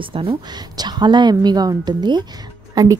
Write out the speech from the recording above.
చూపిస్తాను. చాలా ఎమ్మీగా ఉంటుంది. అండ్.